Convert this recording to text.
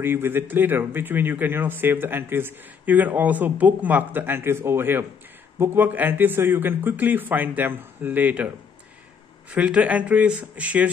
Revisit later, which means you can save the entries. You can also bookmark the entries over here. Bookmark entries so you can quickly find them later. Filter entries, share.